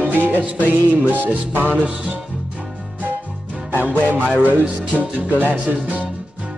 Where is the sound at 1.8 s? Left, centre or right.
Right.